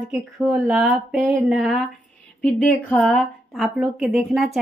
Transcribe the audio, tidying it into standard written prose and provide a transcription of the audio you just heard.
के खोला, पहना, फिर देखा। आप लोग के देखना चाहिए।